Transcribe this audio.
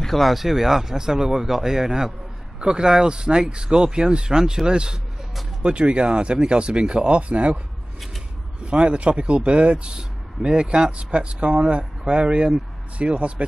Tropical house, here we are. Let's have a look what we've got here now. Crocodiles, snakes, scorpions, tarantulas, budgerigars. Everything else has been cut off now. Flight of the tropical birds, meerkats, pets corner, aquarium, seal hospital.